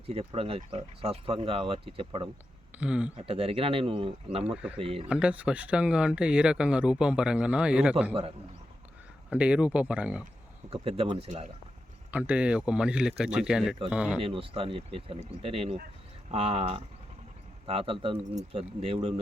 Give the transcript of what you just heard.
చెప్పడం కాదు, ఇట్లా స్పష్టంగా వచ్చి చెప్పడం. అట్లా జరిగినా నేను నమ్మకపోయేది. అంటే స్పష్టంగా అంటే ఏ రకంగా? రూపం పరంగానా? ఏ రకంగా? రూపపరంగా. అంటే ఏ రూపం పరంగా? ఒక పెద్ద మనిషిలాగా. అంటే ఒక మనిషి లెక్క వచ్చి క్యాండిడేట్ మనిషి లెక్క వచ్చి నేను వస్తానని చెప్పేసి అనుకుంటే, నేను ఆ తాతలతో దేవుడు.